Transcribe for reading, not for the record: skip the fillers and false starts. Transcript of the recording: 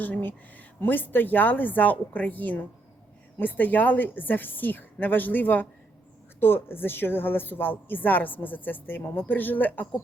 Ми стояли за Україну. Ми стояли за всіх. Неважливо, хто за що голосував. І зараз ми за це стоїмо. Ми пережили окупацію.